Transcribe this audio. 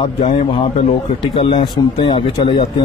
आप जाएं, वहाँ पे लोग क्रिटिकल हैं, सुनते हैं, आगे चले जाते हैं।